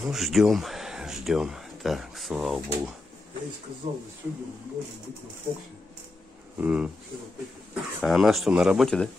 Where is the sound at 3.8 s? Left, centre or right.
Right.